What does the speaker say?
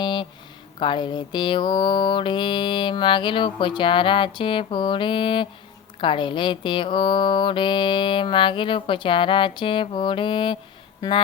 काढले ते ओढे मागील उपचाराचे पुढे, काढले ते ओढे मागील उपचाराचे पुढे.